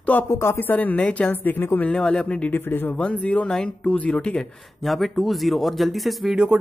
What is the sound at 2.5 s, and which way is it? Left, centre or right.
Speech, left.